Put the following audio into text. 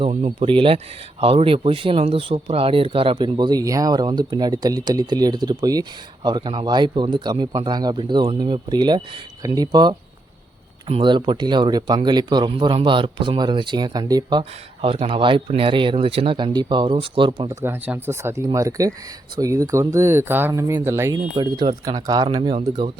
ஒன்றும் புரியல. அவருடைய பொசிஷனில் வந்து சூப்பராக ஆடி இருக்கார் அப்படின்போது ஏன் அவரை வந்து பின்னாடி தள்ளி தள்ளி தள்ளி எடுத்துகிட்டு போய் அவருக்கான வாய்ப்பை வந்து கம்மி பண்ணுறாங்க அப்படின்றது ஒன்றுமே புரியல. கண்டிப்பாக முதல் போட்டியில் அவருடைய பங்களிப்பு ரொம்ப ரொம்ப அற்புதமாக இருந்துச்சுங்க. கண்டிப்பாக அவருக்கான வாய்ப்பு நிறைய இருந்துச்சுன்னா கண்டிப்பாக அவரும் ஸ்கோர் பண்ணுறதுக்கான சான்சஸ் அதிகமாக இருக்குது. ஸோ இதுக்கு வந்து காரணமே இந்த லைனை இப்போ எடுத்துகிட்டு வரதுக்கான காரணமே வந்து கௌதம்.